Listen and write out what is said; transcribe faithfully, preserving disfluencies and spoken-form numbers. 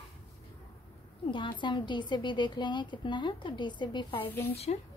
यहाँ से हम डी से बी देख लेंगे कितना है, तो डी से B five inch है।